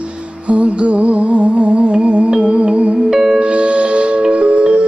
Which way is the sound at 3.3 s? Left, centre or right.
Right.